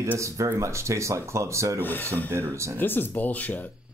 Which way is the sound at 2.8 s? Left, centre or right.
Left.